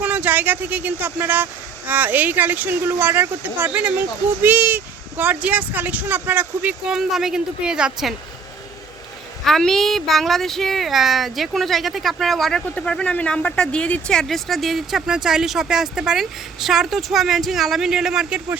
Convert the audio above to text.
কোনো জায়গা থেকে কিন্তু আপনারা এই কালেকশনগুলো অর্ডার করতে পারবেন এবং খুবই গর্জিয়াস কালেকশন আপনারা খুবই কম দামে কিন্তু পেয়ে যাচ্ছেন। আমি বাংলাদেশের যে কোনো জায়গা থেকে আপনারা অর্ডার করতে পারবেন। আমি নাম্বারটা দিয়ে দিচ্ছি, অ্যাড্রেসটা দিয়ে দিচ্ছি, আপনারা চাইলে শপে আসতে পারেন। সার্থ ছোঁয়া ম্যাচিং, আলামিন রেলওয়ে মার্কেট,